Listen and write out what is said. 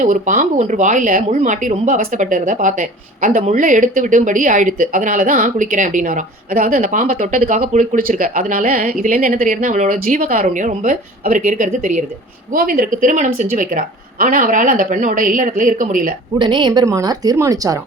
ஒரு பாம்பு ஒன்று வாயில முள் மாட்டி ரொம்ப அவஸ்தைப்பட்டதை பார்த்தேன். அந்த முள்ளை எடுத்து விடும்படி ஆயிடுத்து, அதனாலதான் குளிக்கிறேன் அப்படின்னாராம். அதாவது அந்த பாம்பை தொட்டதுக்காக குளிச்சிருக்கார். அதனால இதுல இருந்து என்ன தெரியுதுன்னா அவளோட ஜீவகாருண்யம் ரொம்ப அவருக்கு இருக்கிறது தெரியுது. கோவிந்தருக்கு திருமணம் செஞ்சு வைக்கிறா. ஆனா அவரால் அந்த பெண்ணோட இல்லறத்துல இருக்க முடியல. உடனே எம்பெருமானார் தீர்மானிச்சாராம்.